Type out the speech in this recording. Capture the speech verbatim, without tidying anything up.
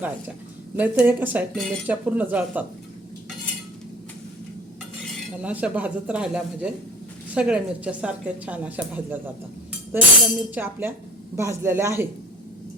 राहायच्या, नाही तर एका साईडने मिरच्या पूर्ण जळतात. आणि अशा भाजत राहिल्या म्हणजे सगळ्या मिरच्या सारख्या छान अशा भाजल्या जातात. तर या मिरच्या आपल्या भाजलेल्या आहे.